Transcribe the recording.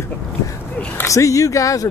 See, you guys are